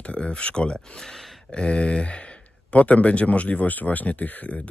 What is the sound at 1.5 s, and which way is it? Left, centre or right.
Speech, left.